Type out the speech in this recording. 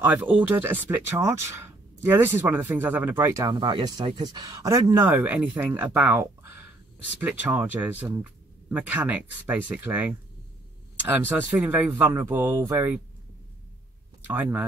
I've ordered a split charge. Yeah, this is one of the things I was having a breakdown about yesterday, because I don't know anything about split chargers and mechanics, basically. So I was feeling very vulnerable, very, I don't know.